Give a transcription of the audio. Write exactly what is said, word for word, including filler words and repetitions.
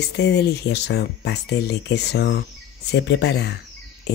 Este delicioso pastel de queso se prepara.